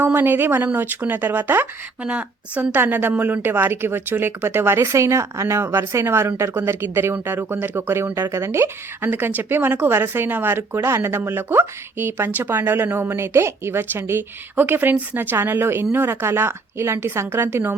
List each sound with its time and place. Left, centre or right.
0.0 s speech: right
2.0 s a woman's voice: centre; by 9.0 s right
9.0 s speech: right